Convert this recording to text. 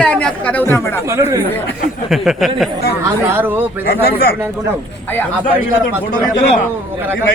కథ. ఆ సారు పెద్ద సారు ఎప్పుడు అనుకున్నావు? ఆ బడి కాడ పసుపు ఒక రకంగా.